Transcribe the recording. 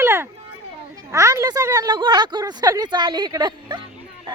आणलं सगळ्यांना गोळा करून, सगळीच आली इकडं.